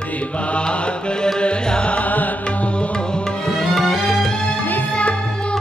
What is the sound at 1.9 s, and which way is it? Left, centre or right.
Music, left.